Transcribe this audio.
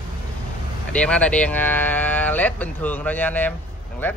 Đèn này là đèn led bình thường thôi nha anh em. Đèn led.